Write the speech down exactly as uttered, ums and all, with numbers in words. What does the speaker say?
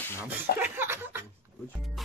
No, I'm